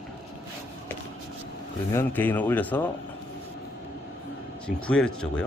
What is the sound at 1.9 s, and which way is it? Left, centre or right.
Speech, centre.